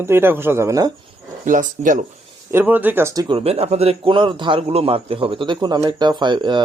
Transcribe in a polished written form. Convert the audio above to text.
কিন্তু এটা ঘষা যাবে না, প্লাস গেল। এরপরে যে কাজটি করবেন, আপনাদের এই কোনার ধারগুলো মারতে হবে। তো দেখুন আমি একটা